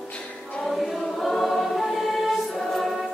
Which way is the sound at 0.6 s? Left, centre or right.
Centre.